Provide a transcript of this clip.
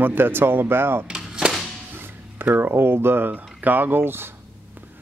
What that's all about. Pair of old goggles.